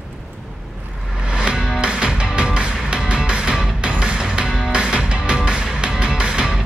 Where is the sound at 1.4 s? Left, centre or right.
Right.